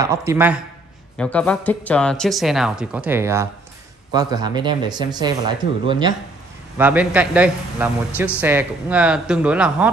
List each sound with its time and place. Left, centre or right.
0.0 s speech: centre
1.1 s speech: centre
6.8 s speech: centre